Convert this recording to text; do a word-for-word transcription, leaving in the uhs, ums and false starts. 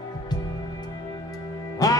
I